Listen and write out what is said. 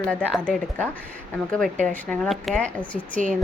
അതെടുക്കുക. നമുക്ക് വെട്ട് കഷ്ണങ്ങളൊക്കെ സ്റ്റിച്ച് ചെയ്യുന്ന.